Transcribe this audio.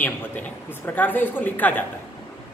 नियम होते हैं। इस प्रकार से इसको लिखा जाता है।